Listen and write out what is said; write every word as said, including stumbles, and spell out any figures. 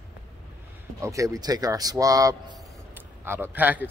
Okay, we take our swab out of package.